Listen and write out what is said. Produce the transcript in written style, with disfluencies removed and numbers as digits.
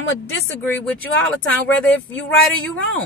I'ma disagree with you all the time, whether if you right or you wrong.